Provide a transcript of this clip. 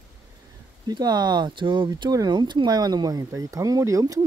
비가 저 위쪽에는 엄청 많이 왔는 모양이다. 이 강물이 엄청.